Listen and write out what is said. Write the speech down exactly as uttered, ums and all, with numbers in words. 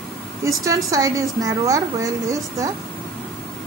Eastern side is narrower, while is the.